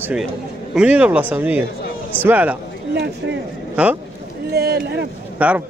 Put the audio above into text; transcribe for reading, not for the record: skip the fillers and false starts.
500. ومنين البلاصة منين؟ اسمع لا. لا فرير. ها؟ العرب. العرب.